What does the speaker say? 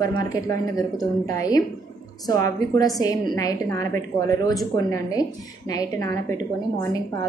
మార్కెట్లో అయినా దొరుకుతూ ఉంటాయి. సో అవి కూడా సేమ్ నైట్ నానబెట్టుకోవాలి. రోజు కొన్ని అండి, నైట్ నానబెట్టుకొని మార్నింగ్ పాలు.